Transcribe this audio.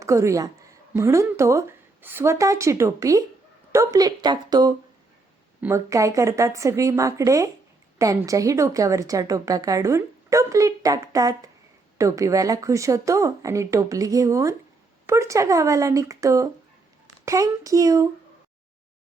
करूया, म्हणून तो स्वतःची टोपी टोपलीत टाकतो. मग काय करतात सगळी माकडे? त्यांच्याही डोक्यावरच्या टोप्या काढून टोपलीत टाकतात. टोपीवाला खुश होतो आणि टोपली घेऊन पुढच्या गावाला निघतो. Thank you.